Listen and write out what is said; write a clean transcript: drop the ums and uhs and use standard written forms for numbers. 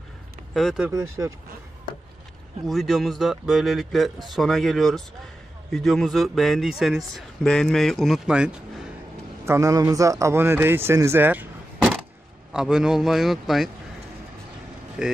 Evet arkadaşlar, bu videomuzda böylelikle sona geliyoruz. Videomuzu beğendiyseniz beğenmeyi unutmayın. Kanalımıza abone değilseniz eğer abone olmayı unutmayın.